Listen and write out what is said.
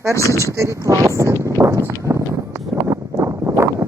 Перші чотири класи.